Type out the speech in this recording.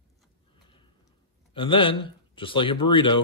And then, just like a burrito,